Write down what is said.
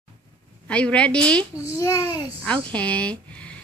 Are you ready? Yes. Okay.